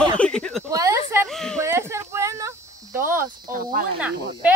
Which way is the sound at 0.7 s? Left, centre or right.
Centre.